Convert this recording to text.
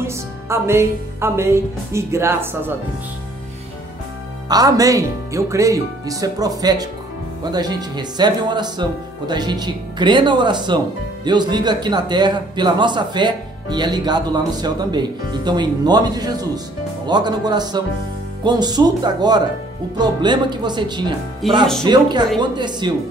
Amém, amém e graças a Deus. Amém! Eu creio, isso é profético. Quando a gente recebe uma oração, quando a gente crê na oração, Deus liga aqui na terra pela nossa fé e é ligado lá no céu também. Então, em nome de Jesus, coloca no coração, consulta agora o problema que você tinha para ver o que aconteceu.